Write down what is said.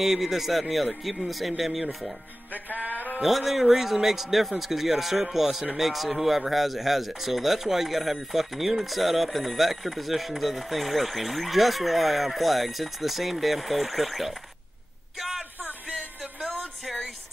Navy, this, that, and the other. Keep them the same damn uniform. The only thing the reason it makes a difference because you got a surplus and it makes it whoever has it has it. So that's why you got to have your fucking unit set up and the vector positions of the thing working. If you just rely on flags, it's the same damn code crypto. God forbid the military.